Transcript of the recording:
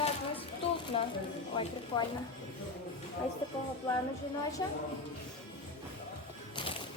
Так, наступна. Ой, прикольно. Ось такого плану жіноча.